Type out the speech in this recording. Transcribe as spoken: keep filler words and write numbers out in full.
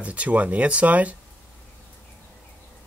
The two on the inside.